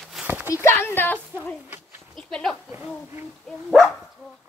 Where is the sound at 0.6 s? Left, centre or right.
Left.